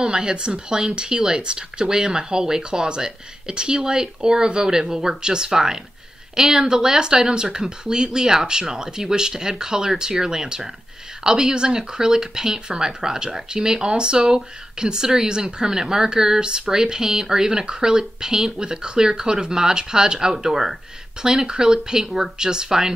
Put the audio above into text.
I had some plain tea lights tucked away in my hallway closet. A tea light or a votive will work just fine. And the last items are completely optional if you wish to add color to your lantern. I'll be using acrylic paint for my project. You may also consider using permanent marker, spray paint, or even acrylic paint with a clear coat of Mod Podge Outdoor. Plain acrylic paint worked just fine.